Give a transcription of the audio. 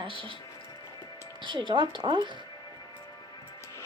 Skrzydła to.